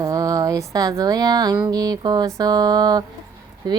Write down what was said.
ऐसा जोया अंगी कोस.